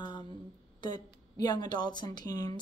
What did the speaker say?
the young adults and teens.